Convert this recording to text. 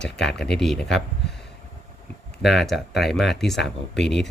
จัดการกันให้ดีนะครับ น่าจะไตรมาสที่ 3 ของปีนี้